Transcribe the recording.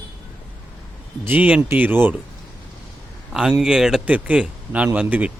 GNT road அங்கே இடத்திற்கு நான் வந்துவிட்டேன்.